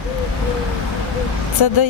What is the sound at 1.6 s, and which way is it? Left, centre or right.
Speech, left.